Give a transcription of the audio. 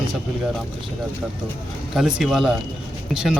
సభ్యులుగా రామకృష్ణ గారితో కలిసి ఇవాళ పెన్షన్.